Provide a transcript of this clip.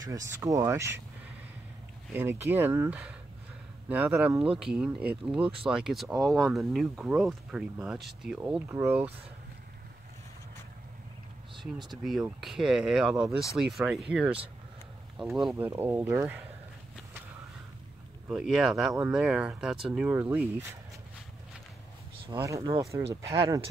Squash. And again, now that I'm looking, it looks like it's all on the new growth pretty much. The old growth seems to be okay, although this leaf right here is a little bit older. But yeah, that one there, that's a newer leaf. So I don't know if there's a pattern to